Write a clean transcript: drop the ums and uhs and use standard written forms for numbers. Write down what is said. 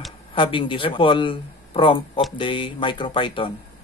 Having this REPL prompt of the MicroPython.